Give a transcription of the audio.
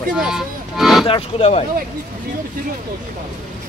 Наташку давай.